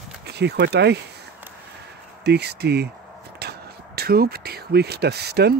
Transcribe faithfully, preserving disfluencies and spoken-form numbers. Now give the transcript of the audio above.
Kihuatay disti tube wixtastan.